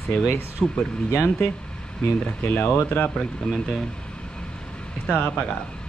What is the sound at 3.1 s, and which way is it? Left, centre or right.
Speech, centre.